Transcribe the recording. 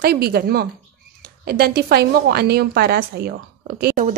kaibigan mo. Identify mo kung ano yung para sa'yo. Okay? So,